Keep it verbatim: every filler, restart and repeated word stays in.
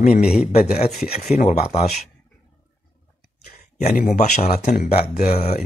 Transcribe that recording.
ترميمه بدأت في ألفين وأربعة عشر، يعني مباشرة بعد.